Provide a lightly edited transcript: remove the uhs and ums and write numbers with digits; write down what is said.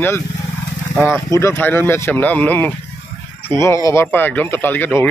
Football final match émna, émna subo cover pa ekdom totally ke douri.